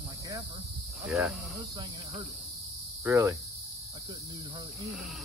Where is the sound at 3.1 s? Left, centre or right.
Centre.